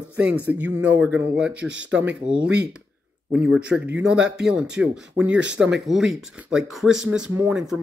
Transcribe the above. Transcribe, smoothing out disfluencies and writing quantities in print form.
Things that you know are going to let your stomach leap when you are triggered. You know that feeling too, when your stomach leaps, like Christmas morning from